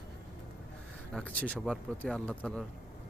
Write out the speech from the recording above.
রাখছি সবার প্রতি আল্লাহ তাআলার।